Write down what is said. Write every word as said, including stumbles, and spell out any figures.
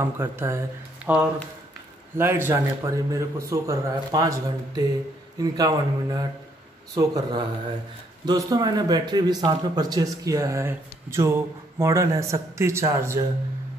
काम करता है और लाइट जाने पर ये मेरे को शो कर रहा है पाँच घंटे इक्यावन मिनट शो कर रहा है। दोस्तों मैंने बैटरी भी साथ में परचेज़ किया है जो मॉडल है शक्ति चार्जर।